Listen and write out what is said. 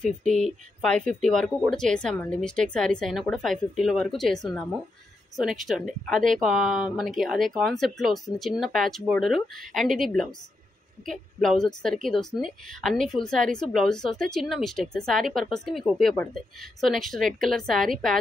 50, 550 వరకు కూడా చేసామండి. మిస్టేక్ శారీస్ అయినా కూడా 550లో వరకు చేస్తున్నాము. సో నెక్స్ట్ అండి, మనకి అదే కాన్సెప్ట్లో వస్తుంది, చిన్న patch border and ఇది blouse. Okay, blouse వచ్చేసరికి ఇది వస్తుంది. అన్ని ఫుల్ శారీస్ బ్లౌజెస్ వస్తాయి, చిన్న మిస్టేక్స్ శారీ పర్పస్కి మీకు ఉపయోగపడతాయి. So next red colour sari patch.